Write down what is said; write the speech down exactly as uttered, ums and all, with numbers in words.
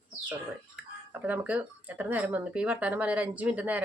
Absorb ആയി. അപ്പോൾ നമുക്ക് എത്ര നേരം വന്നു? ഇപ്പോൾ ഈ വർത്താനം പറഞ്ഞ ഒരു അഞ്ച് മിനിറ്റ് നേരം.